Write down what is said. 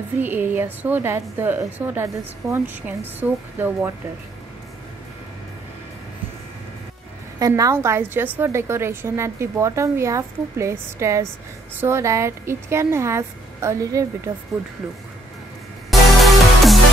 Every area so that the sponge can soak the water. And now guys, just for decoration, at the bottom we have to place stairs so that it can have a little bit of good look.